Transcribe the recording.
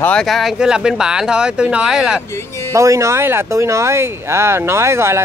Thôi các anh cứ lập biên bản thôi, tôi nói là tôi nói gọi là.